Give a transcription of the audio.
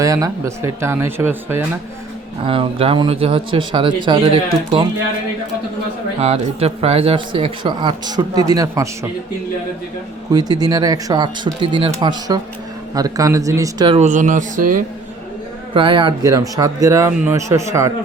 6 আনা, ব্রেসলেটটা আনা হিসেবে 6 আনা, গ্রাম অনুযায়ী হচ্ছে 4.5-এর একটু কম। আর এটা প্রাইস আসছে 168 দিনার 500, কুয়েতি দিনারে 168 দিনার 500। আর কানের জিনিসটার ওজন আছে প্রায় 8 গ্রাম, 7 গ্রাম 960।